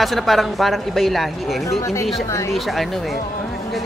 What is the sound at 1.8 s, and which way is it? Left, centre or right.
Speech, left.